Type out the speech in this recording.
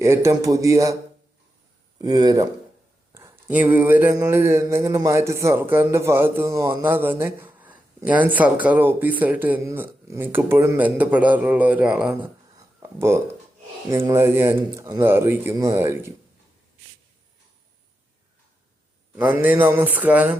ഏറ്റവും പുതിയ വിവരം. ഈ വിവരങ്ങളിൽ എന്തെങ്കിലും മാറ്റം സർക്കാരിന്റെ ഭാഗത്തു നിന്ന് വന്നാൽ തന്നെ ഞാൻ സർക്കാർ ഓഫീസായിട്ട് എന്ന് മിക്കപ്പോഴും ബന്ധപ്പെടാറുള്ള ഒരാളാണ്. അപ്പോൾ നിങ്ങളെ ഞാൻ അത് അറിയിക്കുന്നതായിരിക്കും. നന്ദി, നമസ്കാരം.